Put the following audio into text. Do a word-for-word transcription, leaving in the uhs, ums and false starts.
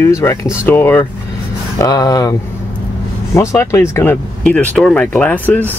Use where I can store, um, most likely it's gonna either store my glasses.